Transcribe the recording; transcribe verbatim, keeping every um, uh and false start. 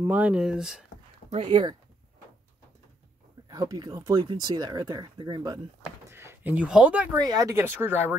Mine is right here. I hope you can, hopefully you can see that right there, the green button. And you hold that green, I had to get a screwdriver.